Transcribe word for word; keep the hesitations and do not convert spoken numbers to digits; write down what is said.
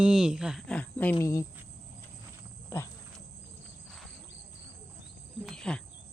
ค่ะ อ่ะ ไม่มี ไป นี่ค่ะ